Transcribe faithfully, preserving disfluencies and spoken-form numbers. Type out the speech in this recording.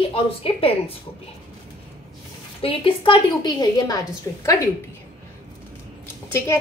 और उसके पेरेंट्स को भी। तो ये किसका ड्यूटी है? ये मैजिस्ट्रेट का ड्यूटी है, ठीक है।